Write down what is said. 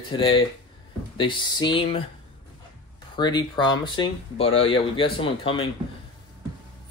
Today, they seem pretty promising, but yeah, we've got someone coming.